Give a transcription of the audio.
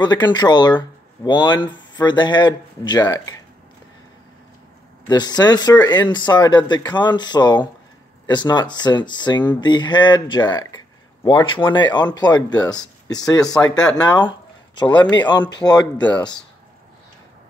For the controller, one for the head jack. The sensor inside of the console is not sensing the head jack. Watch when I unplug this. You see it's like that now? So let me unplug this.